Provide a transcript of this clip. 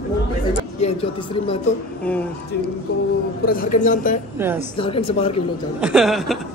ये ज्योतिश्री महतो, जिनको पूरा झारखंड जानता है, झारखंड से बाहर के लोग जानते हैं।